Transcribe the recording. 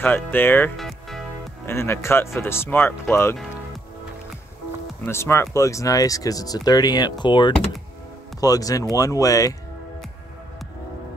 Cut there, and then a cut for the SmartPlug. And the smart plug's nice because it's a 30 amp cord, plugs in one way.